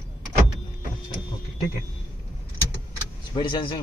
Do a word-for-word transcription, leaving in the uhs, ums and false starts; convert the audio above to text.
अच्छा, ओके, ठीक आहे. Speed sensing.